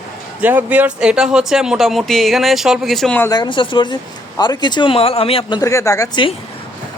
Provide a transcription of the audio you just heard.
যাই হোক ভিউয়ার্স, এটা হচ্ছে মোটামুটি এখানে স্বল্প কিছু মাল দেখানোর চেষ্টা করছি, আরও কিছু মাল আমি আপনাদেরকে দেখাচ্ছি।